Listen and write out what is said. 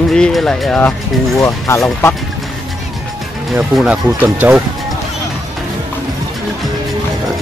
Với lại khu Hạ Long Bắc, khu là khu Tuần Châu.